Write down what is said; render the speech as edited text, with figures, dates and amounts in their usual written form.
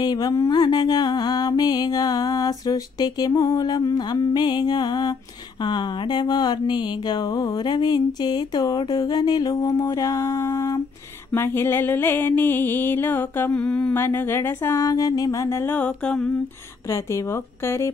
దైవం అనగా ఆమెగా, సృష్టికి మూలం అమ్మేగా. ఆడవారిని గౌరవించి తోడుగా నిలువుమురా. మహిళలు లేని ఈ లోకం మనుగడ సాగని మన లోకం. ప్రతి ఒక్కరి.